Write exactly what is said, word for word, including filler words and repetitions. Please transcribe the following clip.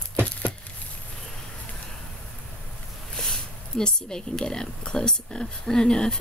Let's see if I can get up close enough. I don't know if